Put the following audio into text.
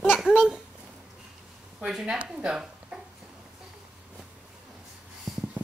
Where'd your napkin go?